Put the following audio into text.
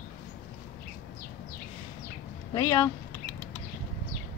Leo.